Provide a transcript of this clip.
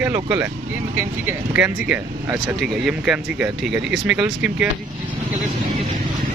क्या लोकल है? ये मैकेंजी का है। मैकेंजी का है, अच्छा ठीक है, ये मैकेंजी का है, ठीक है जी। इसमें कलर स्कीम क्या है जी? इसमें कलर स्कीम।